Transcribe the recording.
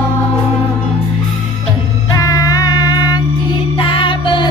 Tentang kita.